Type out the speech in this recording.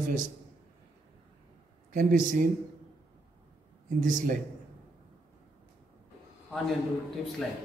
Can be seen in this slide. Onion root tip slide.